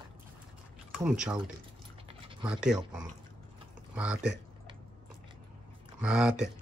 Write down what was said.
ポムちゃうで。待てよ、ポム。待て。待て。